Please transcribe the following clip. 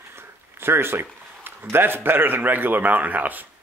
Seriously, that's better than regular Mountain House.